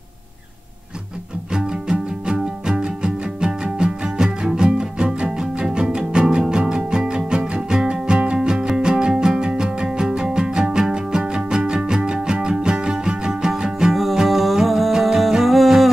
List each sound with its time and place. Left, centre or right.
1.5 s music: centre